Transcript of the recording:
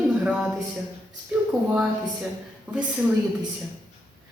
Гратися, спілкуватися, веселитися.